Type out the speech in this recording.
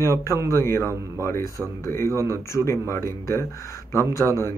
평등이란 말이 있었는데 이거는 줄임말인데 남자는